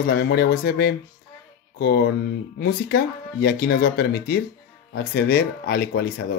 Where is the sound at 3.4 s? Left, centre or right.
Left.